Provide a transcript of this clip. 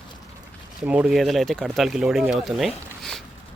మూడు గేదెలు అయితే కడతాలకి లోడింగ్ అవుతున్నాయి.